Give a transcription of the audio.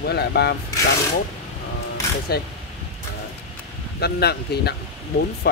Với lại 31 cc. Cân nặng thì nặng 4,